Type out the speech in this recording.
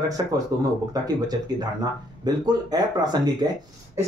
संरक्षक वस्तुओं में उपभोक्ता की बचत की धारणा बिल्कुल अप्रासंगिक है।